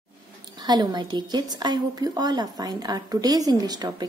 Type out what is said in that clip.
Hello my dear kids, I hope you all are fine. Our today's English topic